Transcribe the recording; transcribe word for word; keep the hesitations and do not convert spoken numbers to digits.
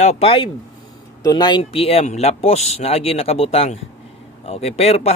five to nine P M. Lapos na agi nakabutang. Okay, per pa.